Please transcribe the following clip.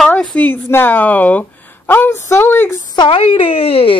Car seats now. I'm so excited.